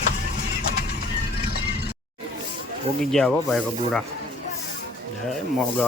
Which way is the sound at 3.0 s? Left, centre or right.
Centre.